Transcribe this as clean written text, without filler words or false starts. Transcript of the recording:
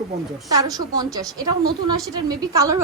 1350। এটাও নতুন আসছে, এটার মেবি কালার।